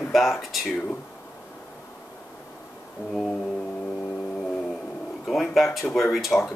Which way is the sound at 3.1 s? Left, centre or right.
Centre.